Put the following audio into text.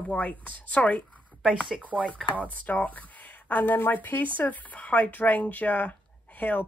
White, sorry, basic white cardstock. And then my piece of Hydrangea Hill.